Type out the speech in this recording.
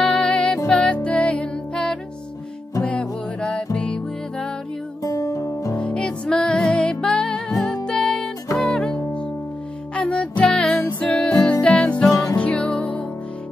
My birthday in Paris, where would I be without you? It's my birthday in Paris, and the dancers danced on cue.